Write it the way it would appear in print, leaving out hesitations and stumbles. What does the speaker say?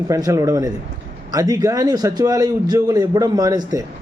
పెన్షన్లు ఇవ్వడం అనేది. అది కానీ సచివాలయ ఉద్యోగులు ఇవ్వడం మానేస్తే.